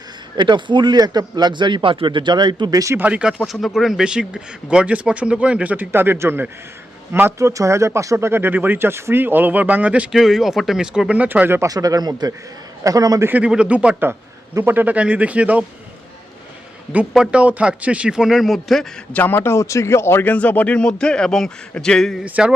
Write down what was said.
এটা ফুললি একটা luxury party wear. যারা একটু বেশি ভারী কাজ পছন্দ করেন, বেশি গর্জিয়াস পছন্দ করেন, ড্রেসটা ঠিক তাদের জন্য। মাত্র 6500 টাকা, delivery charge free all over Bangladesh. কেউ এই অফারটা মিস করবেন না 6500 টাকার মধ্যে। এখন আমরা দেখিয়ে দিব যে দুপাট্টা। দুপাট্টাটা কাইন্ডলি দেখিয়ে দাও। দুপাট্টাও থাকছে শিফনের মধ্যে, জামাটা হচ্ছে গিয়ে অর্গ্যানজা বডির মধ্যে এবং যে স্যালোয়ার।